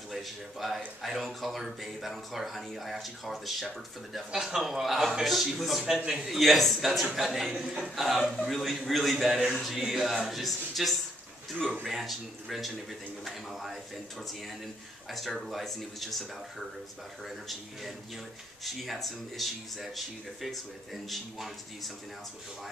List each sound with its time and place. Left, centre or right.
0.1 s speech: centre
15.0 s speech: centre